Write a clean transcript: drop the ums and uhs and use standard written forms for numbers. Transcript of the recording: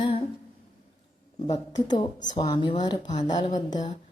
భక్తితో స్వామివారి పాదాల వద్ద.